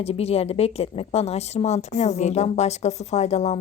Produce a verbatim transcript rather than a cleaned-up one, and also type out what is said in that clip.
Bir yerde bekletmek bana aşırı mantıksız. En Sız geliyor. azından başkası faydalanmış.